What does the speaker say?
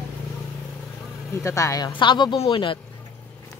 Dito tayo. Saan ka ba bumunot?